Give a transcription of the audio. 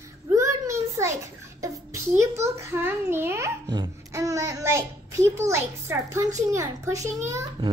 Rude means like if people come near and then like people like start punching you and pushing you.